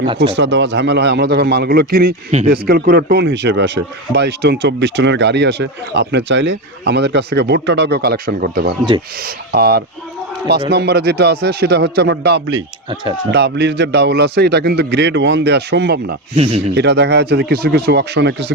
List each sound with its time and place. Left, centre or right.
0.3 s speech: right
16.3 s speech: right
16.7 s speech: right